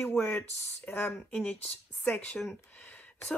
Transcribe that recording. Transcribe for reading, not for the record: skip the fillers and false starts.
Words in each section. So